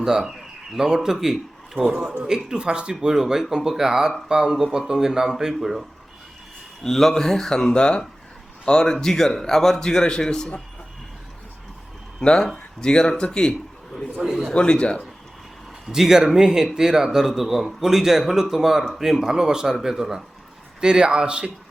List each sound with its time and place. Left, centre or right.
0.0 s speech: centre
1.8 s speech: right
6.8 s a man's voice: centre
7.7 s a man's voice: left
12.2 s speech: left
14.2 s speech: centre
14.5 s speech: left
15.9 s a man's voice: centre
20.8 s speech: right